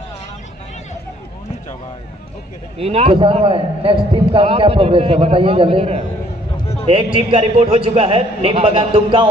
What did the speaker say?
तुषार भाई, next team का क्या प्रोग्रेस है बताइए जल्दी। एक टीम का रिपोर्ट हो चुका है, नीम बगान दुमका।